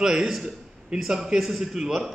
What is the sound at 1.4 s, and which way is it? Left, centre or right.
Speech, centre.